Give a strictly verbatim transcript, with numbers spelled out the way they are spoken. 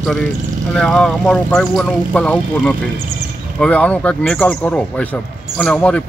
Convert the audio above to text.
કરી અને આ અમારો કાંઈ એનો ઉકેલ આવતો નથી. હવે આનો કંઈક નિકાલ કરો ભાઈ સાહેબ, અને અમારી.